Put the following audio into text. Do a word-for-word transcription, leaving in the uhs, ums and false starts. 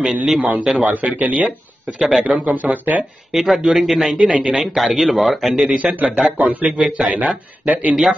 Mainly mountain warfare के लिए। इसका बैकग्राउंड को हम समझते हैं। It was during the nineteen ninety-nine Kargil War and the recent Ladakh conflict with China that India.